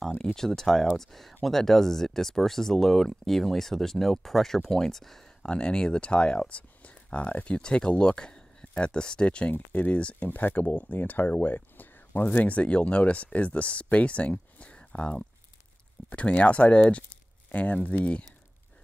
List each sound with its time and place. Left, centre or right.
0.2 s speech: centre
5.4 s speech: left
9.5 s speech: left
10.3 s speech: left
12.4 s speech: left